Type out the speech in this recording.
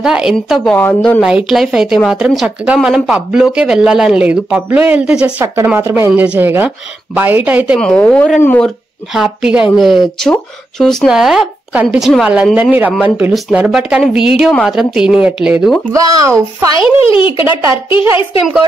ఎంత బాగుందో night life అయితే మాత్రం. చక్కగా మనం పబ్ లోకే వెళ్ళాలని లేదు, పబ్ లో వెళ్తే జస్ట్ అక్కడ మాత్రమే ఎంజాయ్ చేయగలం. బయట అయితే more and more హ్యాపీగా ఎంజాయ్ చేయొచ్చు. చూస్తున్నారా, కనిపించిన వాళ్ళందరినీ రమ్మని పిలుస్తున్నారు, బట్ కానీ వీడియో మాత్రం తీనియట్లేదు. వావ్, ఫైనల్లీ ఇక్కడ Turkish ice cream కూడా.